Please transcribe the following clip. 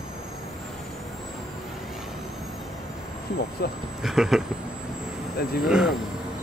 힘 없어. 나 지금.